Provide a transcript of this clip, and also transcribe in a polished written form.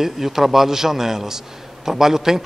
E o trabalho janelas. Trabalho